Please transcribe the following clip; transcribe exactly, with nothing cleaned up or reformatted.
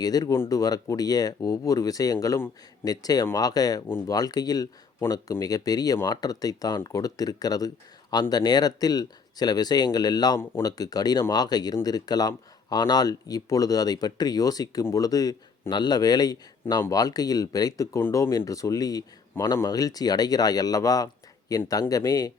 எதிர்கொண்டு வரக்கூடிய ஒவ்வொரு விஷயங்களும் நிச்சயமாக உன் வாழ்க்கையில் உனக்கு மிகப்பெரிய மாற்றத்தை தான் கொடுத்திருக்கிறது. அந்த நேரத்தில் சில விஷயங்கள் எல்லாம் உனக்கு கடினமாக இருந்திருக்கலாம். ஆனால் இப்பொழுது அதை பற்றி யோசிக்கும் பொழுது நல்ல வேளை நாம் வாழ்க்கையில் பிழைத்து கொண்டோம் என்று சொல்லி மன மகிழ்ச்சி அடைகிறாய் அல்லவா? என் தங்கமே.